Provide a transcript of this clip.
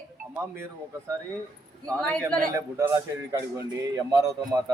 అమ్మ, మీరు ఒకసారి స్థానిక ఎమ్మెల్యే బుడ్డ రాజశేఖర్ కాడికి పోండి, ఎంఆర్ఓతో మాట్లాడండి.